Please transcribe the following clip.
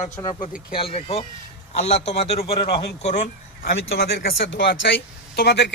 পড়াশোনার প্রতি খেয়াল রেখো। আল্লাহ তোমাদের উপরে রহম করুন। আমি তোমাদের কাছে দোয়া চাই। তোমাদের।